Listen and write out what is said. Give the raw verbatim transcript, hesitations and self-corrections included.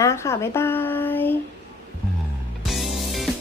น้าค่ะ บ๊ายบาย